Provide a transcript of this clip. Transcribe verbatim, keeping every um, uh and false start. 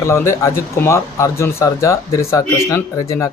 வந்து அஜித் குமார், அர்ஜுன் சர்ஜா, திரிஷா கிருஷ்ணன், ரெஜினா.